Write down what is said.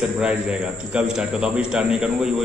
Surprise रहेगा कि कब स्टार्ट करता हूँ। अभी स्टार्ट नहीं करूँगा, वो।